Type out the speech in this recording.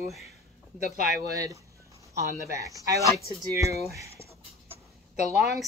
The plywood on the back. I like to do the long